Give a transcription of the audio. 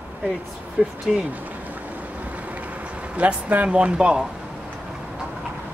It's 15. Less than 1 bar.